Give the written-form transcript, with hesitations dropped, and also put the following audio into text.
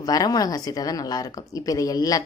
வரமிளகா சேர்த்தா தான் நல்லாயிருக்கும். இப்போ இதை எல்லாத்தையும்